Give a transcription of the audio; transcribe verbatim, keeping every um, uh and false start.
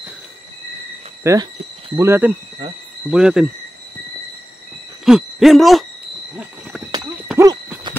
Tara, habulin natin. Ha? Habulin natin. Huh, ayan bro! Bro!